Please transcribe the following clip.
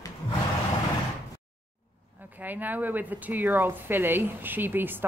Okay, now we're with the 2-year-old filly, SheBeast